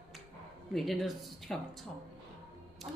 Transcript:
每天都是跳操。